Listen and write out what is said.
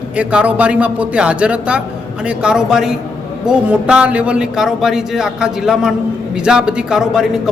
એ કારોબારીમાં પોતે હાજર હતા અને એ કારોબારી બહુ મોટા લેવલની કારોબારી, જે આખા જિલ્લામાં બીજા બધી કારોબારીની.